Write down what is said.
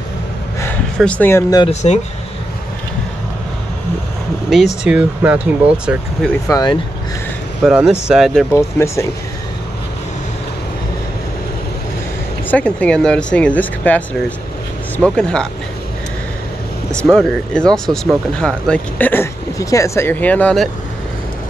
First thing I'm noticing, these two mounting bolts are completely fine, but on this side they're both missing. Second thing I'm noticing is this capacitor is smoking hot. This motor is also smoking hot. Like, if you can't set your hand on it,